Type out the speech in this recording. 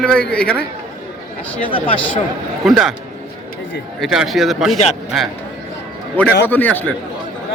ভাই এখানে? 80,500। কোনটা? এটা 80,500। হ্যাঁ, ওটা কত নিয়ে আসলেন?